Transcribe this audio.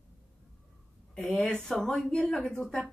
Eso, muy bien lo que tú estás.